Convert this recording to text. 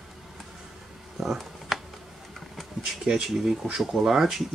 Tá? O Kit Kat ele vem com chocolate.